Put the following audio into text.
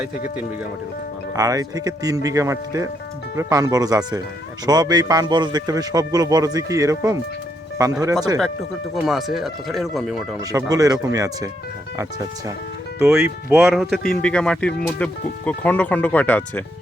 2.5 থেকে 3 বিঘা মাটির উপর পান বরজ। 2.5 থেকে 3 বিঘা মাটিতে উপরে পান বরজ আছে। হ্যাঁ, এখন সব এই পান বরজ দেখতে পাই, সবগুলো বরজই কি এরকম পান ধরে আছে? কতটা একটু একটু কম আছে, আর তাছাড়া এরকমই মোটামুটি পান আছে। সবগুলো এরকমই আছে। হ্যাঁ। আচ্ছা আচ্ছা, তো এই বর হচ্ছে 3 বিঘা মাটির মধ্যে খন্ড খন্ড কয়টা আছে?